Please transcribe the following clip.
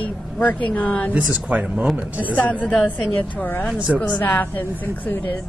Working on This is quite a moment, the Stanza della Segnatura and the School of Athens included.